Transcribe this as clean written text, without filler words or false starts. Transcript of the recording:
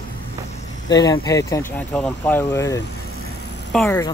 They didn't pay attention. I told them plywood and bars on.